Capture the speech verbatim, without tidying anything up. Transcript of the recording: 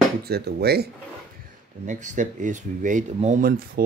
Put that away. The next step is we wait a moment for.